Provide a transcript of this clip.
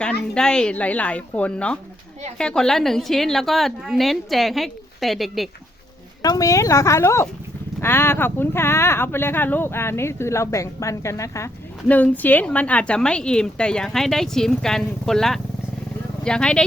กันได้หลาย ๆ คนเนาะแค่คนละหนึ่งชิ้นแล้วก็เน้นแจกให้แต่เด็กๆ น้องมิ้นเหรอคะลูก ขอบคุณค่ะ เอาไปเลยค่ะลูกนี่คือเราแบ่งปันกันนะคะหนึ่งชิ้นมันอาจจะไม่อิ่ม แต่อยากให้ได้ชิมกันคนละ อยากให้ได้